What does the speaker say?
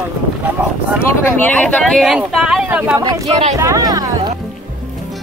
Sí, porque miren esto aquí, aquí donde quiera.